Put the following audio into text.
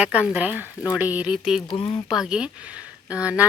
ಯಾಕಂದರೆ ನೋಡಿ, ಈ ರೀತಿ ಗುಂಪಾಗಿ. ನಾನು.